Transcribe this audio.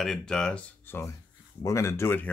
It does. So we're going to do it here.